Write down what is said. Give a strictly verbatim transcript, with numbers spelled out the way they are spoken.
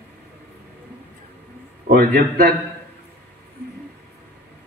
और जब तक।